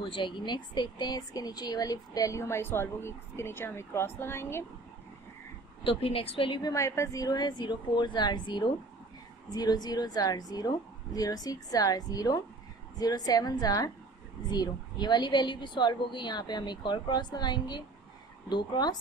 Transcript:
हो जाएगी। नेक्स्ट देखते हैं, इसके नीचे ये वाली वैल्यू हमारी सॉल्व होगी, इसके नीचे हम एक क्रॉस लगाएंगे तो फिर नेक्स्ट वैल्यू भी हमारे पास 0 है। 0 4 ज़ार 0, 0 0 ज़ार 0, 0 6 ज़ार 0, 0 7 ज़ार 0। ये वाली वैल्यू भी सॉल्व हो गई। यहाँ पे हम एक और क्रॉस लगाएंगे, दो क्रॉस।